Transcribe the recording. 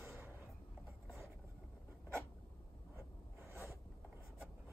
(no speech)